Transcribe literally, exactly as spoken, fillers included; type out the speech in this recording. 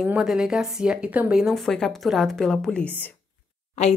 Nenhuma delegacia e também não foi capturado pela polícia. A